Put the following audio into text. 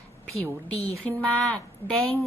ผิวดีขึ้นมาก เด้ง